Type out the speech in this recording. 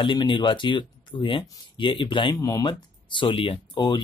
हाल ही में निर्वाचित हुए हैं ये इब्राहिम मोहम्मद सोलिह है। और।